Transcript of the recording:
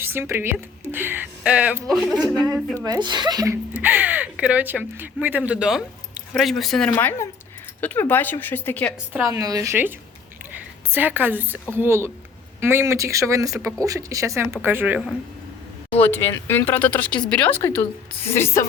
Всім привіт! Влог починається ввечері. Коротше, ми йдемо додому. Вроде бы все нормально. Тут ми бачимо, щось таке странне лежить. Це, оказується, голуб. Ми йому тільки що винесли покушать, і зараз я вам покажу його. Вот він. Він, правда, трошки з березкою тут зрисував.